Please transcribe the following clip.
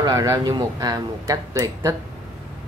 Là rau như một cách tuyệt thích.